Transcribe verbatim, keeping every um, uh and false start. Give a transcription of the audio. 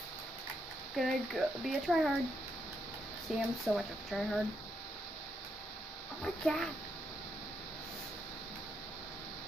Gonna go, be a tryhard. See, I'm so much of a tryhard. Oh my god.